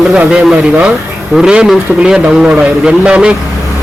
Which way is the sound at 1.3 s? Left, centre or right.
Right.